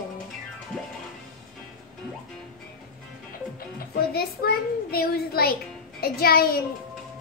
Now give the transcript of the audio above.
For this one, there was like a giant.